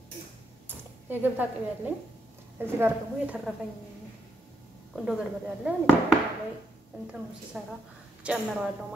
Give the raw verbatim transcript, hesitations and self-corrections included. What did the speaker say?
የገብታ ቅቤ አለኝ። እዚህ ጋር ደግሞ የተረፈኝ ቁንዶ በርበሬ አለ። መጨረሻ ላይ እንትኑ ስሰራ ጨምረዋለሁ።